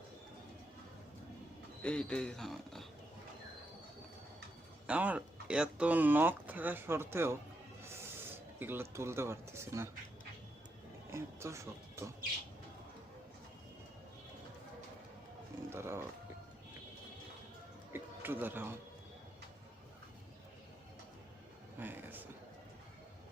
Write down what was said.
এইটাই ঝামেলা। আমার এত নখ থাকা সত্ত্বেও এগুলো তুলতে পারতেছি না, এত শক্ত। দাঁড়াও একটু দাঁড়াও, হয়ে গেছে।